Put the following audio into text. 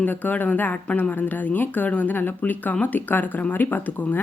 இந்த கேர்டை வந்து ஆட் பண்ண மறந்துடாதீங்க. கேர்டு வந்து நல்லா புளிக்காமல் திக்காக இருக்கிற மாதிரி பார்த்துக்கோங்க.